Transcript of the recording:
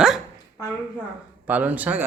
হ্যাঁ, পালং শাক।